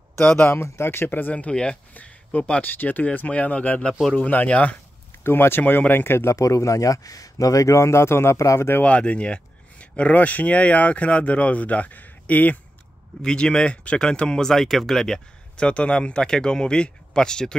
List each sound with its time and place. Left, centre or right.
0.4 s speech: left; by 2.6 s centre
2.6 s speech: left
5.2 s speech: left
6.3 s speech: left
8.8 s speech: left
13.2 s speech: centre